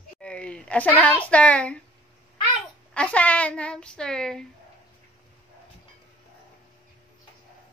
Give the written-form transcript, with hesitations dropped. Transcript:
Asan na hamster? Asaan hamster?